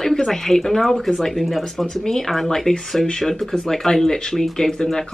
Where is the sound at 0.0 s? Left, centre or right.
Centre.